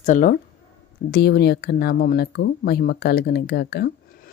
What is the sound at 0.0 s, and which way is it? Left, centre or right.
Speech, left.